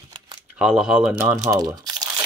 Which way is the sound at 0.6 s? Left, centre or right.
Centre.